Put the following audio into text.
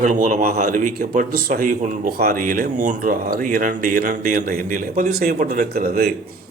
மூலமாக அறிவிக்கப்பட்டு ஸஹீஹுல் புகாரியிலே 3622 என்ற எண்ணிலே பதிவு செய்யப்பட்டிருக்கிறது.